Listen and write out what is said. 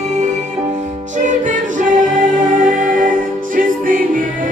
Чи ти вже чистий?